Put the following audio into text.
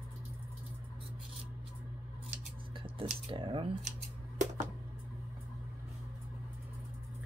Let's cut this down.